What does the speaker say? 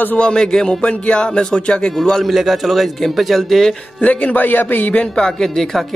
सुबह मैं game open किया, मैं सोचा कि ग्लूवाल मिलेगा, चलो गाइस गेम पे चलते हैं। लेकिन भाई यहाँ पे इवेंट पे आके देखा कि।